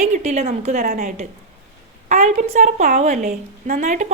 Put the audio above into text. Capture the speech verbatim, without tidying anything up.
കിട്ടിയില്ല നമുക്ക് തരാനായിട്ട്. ആൽബിൻ സാറ് പാവമല്ലേ, നന്നായിട്ട്.